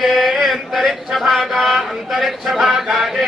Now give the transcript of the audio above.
అంతరిక్ష భాగా అంతరిక్ష భాగా.